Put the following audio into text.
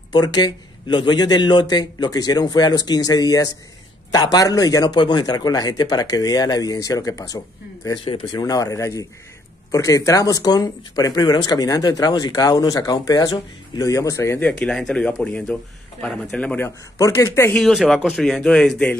Porque los dueños del lote lo que hicieron fue a los 15 días taparlo y ya no podemos entrar con la gente para que vea la evidencia de lo que pasó. Entonces le pusieron una barrera allí. Porque entramos con, por ejemplo, íbamos caminando, entramos y cada uno sacaba un pedazo y lo íbamos trayendo y aquí la gente lo iba poniendo para mantener la memoria. Porque el tejido se va construyendo desde el